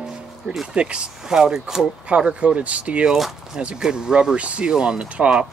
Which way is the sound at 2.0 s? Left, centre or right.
Right.